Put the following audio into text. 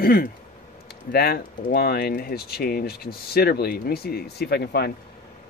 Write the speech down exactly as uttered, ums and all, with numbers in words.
That line has changed considerably. Let me see, see if I can find.